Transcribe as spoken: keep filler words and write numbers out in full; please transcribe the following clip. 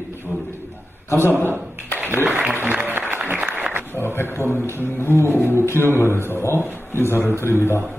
기원드립니다. 감사합니다. 네, 고맙습니다. 어, 백범 김구 기념관에서 인사를 드립니다.